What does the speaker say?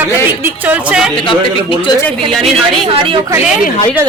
Picnic চলছে, picnic চলছে, বিরিয়ানির হাঁড়ি ওখানে। হাঁড়িটা।